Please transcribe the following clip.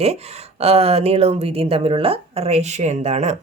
നീളവും വീതിയും തമ്മിലുള്ള റേഷ്യോ എന്താണ്?